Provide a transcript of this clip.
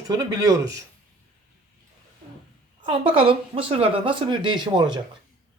Oluştuğunu biliyoruz. Ama bakalım mısırlarda nasıl bir değişim olacak?